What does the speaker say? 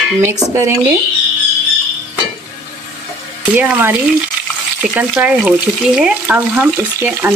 Mix करेंगे। ये हमारी चिकन फ्राई हो चुकी है। अब हम इसके